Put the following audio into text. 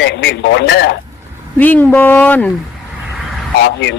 ขวิ่งบนเด้อ วิ่งบน ครับ วิ่ง